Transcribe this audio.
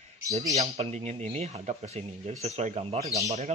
Jadi yang pendingin ini hadap ke sini. Jadi sesuai gambar, gambarnya kan.